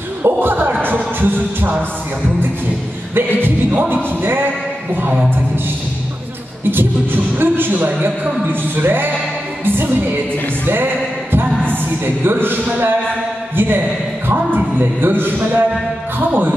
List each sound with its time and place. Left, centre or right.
0.2 s music: right
3.2 s speech: right
6.7 s speech: right
11.7 s speech: right